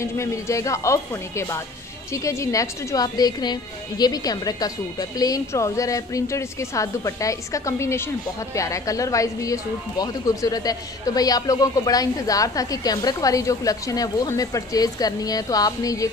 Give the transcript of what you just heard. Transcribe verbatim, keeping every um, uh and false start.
में मिल जाएगा ऑफ होने के बाद, ठीक है जी। नेक्स्ट जो आप देख रहे हैं ये भी कैम्ब्रिक का सूट है, प्लेन ट्राउज़र है, प्रिंटेड इसके साथ दुपट्टा है। इसका कॉम्बिनेशन बहुत प्यारा है, कलर वाइज भी ये सूट बहुत खूबसूरत है। तो भाई आप लोगों को बड़ा इंतज़ार था कि कैम्ब्रिक वाली जो कलेक्शन है वो हमें परचेज़ करनी है, तो आपने ये।